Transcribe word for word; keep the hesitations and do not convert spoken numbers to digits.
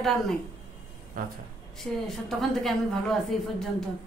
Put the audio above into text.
আর নাই। আচ্ছা। সে তখন থেকে আমি ভালো আছি এই পর্যন্ত।